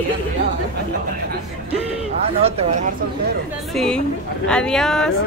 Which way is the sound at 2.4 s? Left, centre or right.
Right.